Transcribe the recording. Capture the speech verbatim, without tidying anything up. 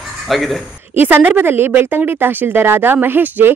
ಆಗಿದೆ. ಈ ಸಂದರ್ಭದಲ್ಲಿ ಬೆಳ್ತಂಗಡಿ ತಹಶೀಲ್ದಾರಾದ ಮಹೇಶ್ ಜೆ.